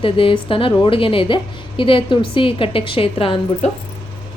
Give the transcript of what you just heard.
ದೇವಸ್ಥಾನ ರೋಡ್ಗೇನೆ ಇದೆ. ಇದೇ ತುಳಸಿ ಕಟ್ಟೆ ಕ್ಷೇತ್ರ ಅಂದ್ಬಿಟ್ಟು.